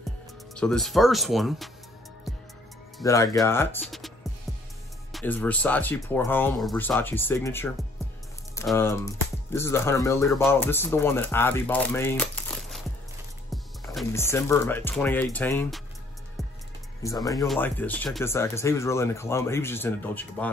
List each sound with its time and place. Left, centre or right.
0.6 s speech: centre
3.0 s speech: centre
5.1 s speech: centre
17.0 s speech: centre